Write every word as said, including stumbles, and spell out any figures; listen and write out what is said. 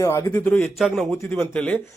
ಅಗದಿದ್ರು, ಹೆಚ್ಚಾಗಿ ನಾವು ಊತಿದೀವಿ ಅಂತೇಳಿ.